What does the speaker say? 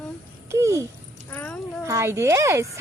কি? হাই রে।